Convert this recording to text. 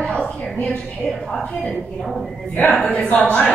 Healthcare and we have to pay out of pocket and, you know, and it's. Yeah, then they call my